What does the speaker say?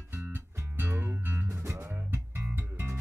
Low, dry, good.